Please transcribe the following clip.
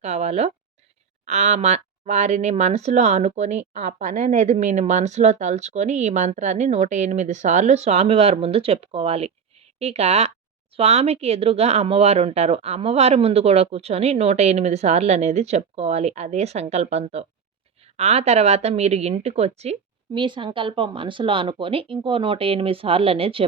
కావాలో వారిని మనసులో అనుకొని ఆ పని అనేది మీ మనసులో తలుచుకొని ఈ మంత్రాన్ని 108 సార్లు స్వామివారి ముందు చెప్పుకోవాలి. ఇక స్వామికి ఎదురుగా అమ్మవారు ఉంటారు. అమ్మవారి ముందు కూడా కూర్చొని 108 సార్లు అనేది చెప్పుకోవాలి అదే సంకల్పంతో. ఆ తర్వాత మీరు ఇంటికి వచ్చి మీ సంకల్పం మనసులో అనుకొని ఇంకో 108 సార్లు అనేది.